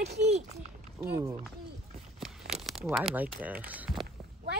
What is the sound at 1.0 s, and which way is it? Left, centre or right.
Speech, centre.